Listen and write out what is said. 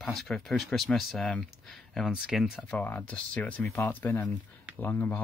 Post-Christmas, everyone's skint. I thought I'd just see what's in my parts bin, and long and behold,